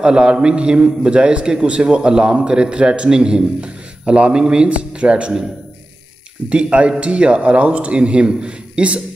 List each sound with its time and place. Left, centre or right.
0.0 s a man's voice: centre
6.5 s a man's voice: right